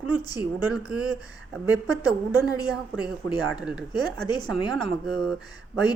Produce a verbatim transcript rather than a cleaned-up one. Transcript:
குளிர்ச்சி, உடலுக்கு வெப்பத்தை உடனடியாக குறைக்கக்கூடிய ஆற்றல் இருக்குது. அதே சமயம் நமக்கு வயிற்று.